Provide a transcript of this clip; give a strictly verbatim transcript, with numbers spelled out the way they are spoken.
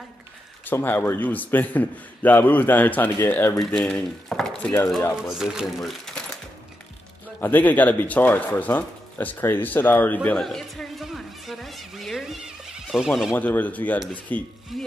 Somehow where you was spinning. Yeah, we was down here trying to get everything together, y'all, but this didn't work. I think it gotta be charged first, huh? That's crazy. It should already be like that. It turns on, so that's weird. So it's one of the one generators that you gotta just keep. Yeah.